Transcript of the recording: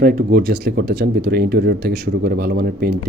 একটু গর্জিয়াসলি করতে চান, ভিতরে ইন্টেরিয়র থেকে শুরু করে ভালো মানের পেন্টিং।